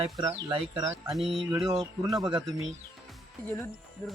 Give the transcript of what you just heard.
करा, लाईक करा आणि व्हिडिओ पूर्ण बघा तुम्ही. जेलू.